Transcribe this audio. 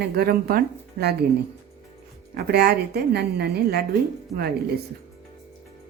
ગરમ પણ લાગે નહીં. આપણે આ રીતે નાની નાની લાડવી વાળી લેશું.